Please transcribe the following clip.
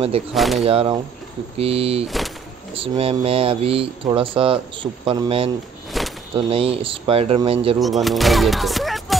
मैं दिखाने जा रहा हूँ, क्योंकि इसमें मैं अभी थोड़ा सा सुपरमैन तो नहीं, स्पाइडरमैन ज़रूर बनूंगा। ये तो।